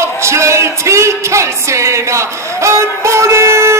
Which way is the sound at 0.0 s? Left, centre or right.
Right.